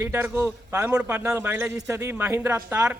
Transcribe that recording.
లీటర్కు 13-14 mileage ఇస్తుంది. మహీంద్రా థార్.